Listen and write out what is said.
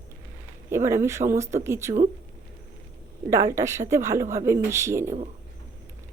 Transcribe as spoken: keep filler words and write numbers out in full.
এবার আমি সমস্ত কিছু ডালটার সাথে ভালোভাবে মিশিয়ে নেব।